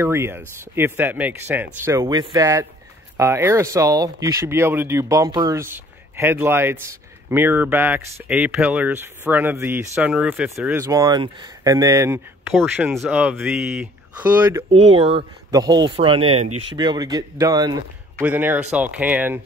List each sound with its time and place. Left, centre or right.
0.0 s speech: centre
14.6 s speech: right; by 19.4 s centre